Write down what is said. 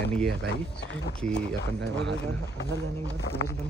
ये है भाई कि अपन ने वहाँ अंदर जाने के बाद।